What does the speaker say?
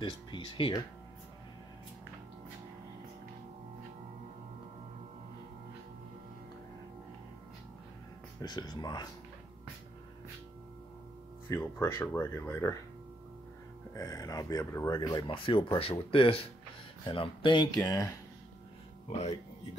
This piece here. This is my fuel pressure regulator, and I'll be able to regulate my fuel pressure with this. And I'm thinking, like, you